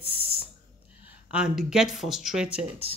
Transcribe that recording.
And get frustrated.